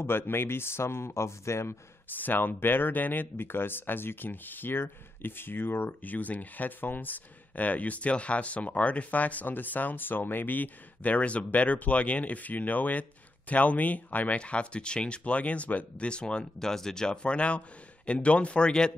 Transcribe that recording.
But maybe some of them sound better than it, because as you can hear, if you're using headphones, you still have some artifacts on the sound. So maybe there is a better plugin. If you know it, tell me. I might have to change plugins, but this one does the job for now. And don't forget